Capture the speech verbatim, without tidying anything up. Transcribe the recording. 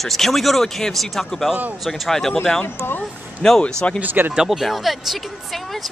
Can we go to a K F C Taco Bell so I can try a double down? Both? No, so I can just get a double down. Ew, that chicken sandwich.